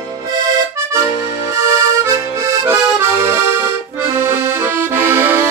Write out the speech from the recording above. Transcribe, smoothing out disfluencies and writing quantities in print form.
(no speech)